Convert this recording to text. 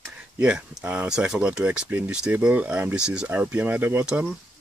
Yeah, so I forgot to explain this table. This is RPM at the bottom.